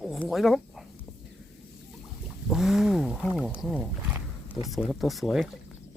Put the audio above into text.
โอ้โหแล้วครับ โอ้โห ตัวสวยครับตัวสวย